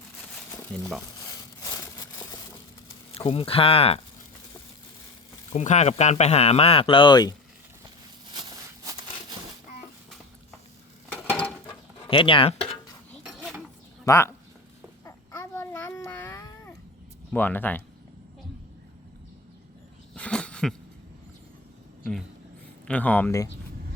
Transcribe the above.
เห็นบ่ คุ้มค่า คุ้มค่ากับการไปหามากเลย เฮ็ดหยัง บะ เอาบ่น้ำมา บ่อนนะใส่ เออ หอมดิ